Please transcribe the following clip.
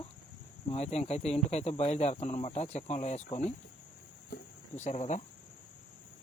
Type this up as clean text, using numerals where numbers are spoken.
మేమైతే ఇంకైతే ఇంటికైతే బయలుదేరుతున్నాం అనమాట, చిక్కంలో వేసుకొని. చూశారు కదా.